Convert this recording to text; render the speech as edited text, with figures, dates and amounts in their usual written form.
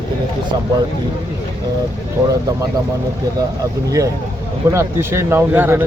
ती सांभाळतील. थोडं दमादमानं त्याला अजून हे आहे, पण अतिशय नाव.